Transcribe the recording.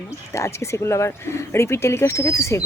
তো আজকে সেগুলো আবার রিপিট টেলিকাস্ট হচ্ছে, তো সেগুলো।